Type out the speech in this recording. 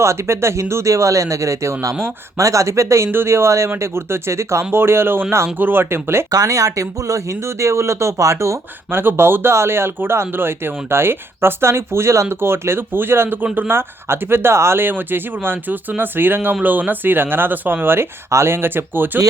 అతిపెద్ద హిందూ దేవాలయం దగ్గర అయితే ఉన్నాము. మనకు అతిపెద్ద హిందూ దేవాలయం అంటే గుర్తొచ్చేది కాంబోడియాలో ఉన్న అంకుర్వాట్ టెంపులే. కానీ ఆ టెంపుల్లో హిందూ దేవుళ్ళతో పాటు మనకు బౌద్ధ ఆలయాలు కూడా అందులో అయితే ఉంటాయి. ప్రస్తుతానికి పూజలు అందుకోవట్లేదు. పూజలు అందుకుంటున్న అతిపెద్ద ఆలయం వచ్చేసి ఇప్పుడు మనం చూస్తున్న శ్రీరంగంలో ఉన్న శ్రీ రంగనాథ స్వామి వారి ఆలయంగా చెప్పుకోవచ్చు. ఈ